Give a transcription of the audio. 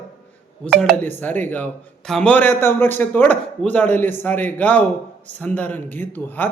उजाडले सारे गाव. थांबव रे आता वृक्षतोड, उजाडले सारे गाव. संधारण घे तू हात.